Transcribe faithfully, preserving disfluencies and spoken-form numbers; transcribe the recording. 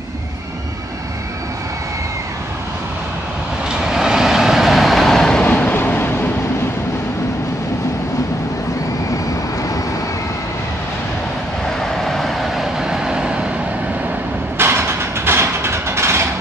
(no speech)